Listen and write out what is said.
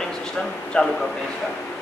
System चालू करते हैं इसका।